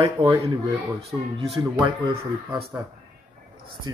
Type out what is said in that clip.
White oil and the red oil. So we're using the white oil for the pasta stew.